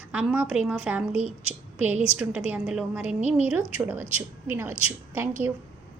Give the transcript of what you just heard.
అమ్మ ప్రేమ family playlist ఉంటుంది, అందులో మరిన్ని మీరు చూడవచ్చు, వినవచ్చు. Thank you.